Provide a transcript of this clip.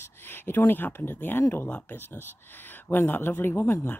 It only happened at the end, all that business, when that lovely woman left.